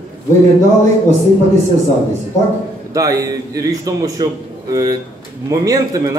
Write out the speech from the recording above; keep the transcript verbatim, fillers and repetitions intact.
Ви не дали осипатися зав'язі, так? Да, і річ в тому, що е, моментами.